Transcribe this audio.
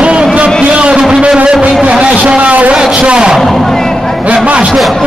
Um campeão do primeiro Open International Action é Master.